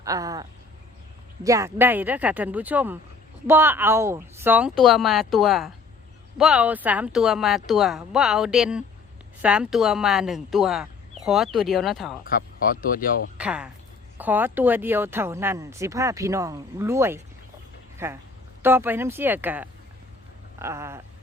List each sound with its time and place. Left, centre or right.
0.0 s speech: centre
1.5 s speech: centre
12.3 s speech: left
13.3 s speech: centre
17.9 s a sound: centre
18.6 s speech: centre